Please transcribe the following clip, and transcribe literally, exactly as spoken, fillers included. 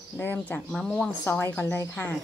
เริ่มจากมะม่วงซอยก่อนเลยค่ะ